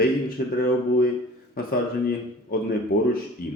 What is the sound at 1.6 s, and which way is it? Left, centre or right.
Speech, left.